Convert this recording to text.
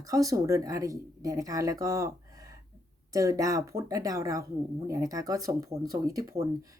เข้าสู่เรือนอริเนี่ยนะคะแล้วก็ เจอดาวพุธและดาวราหูเนี่ยนะคะก็ส่งผลส่งอิทธิพล